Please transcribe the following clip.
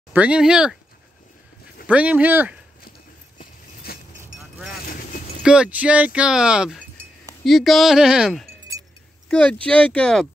Bring him here. Bring him here. Good Jacob. You got him. Good Jacob.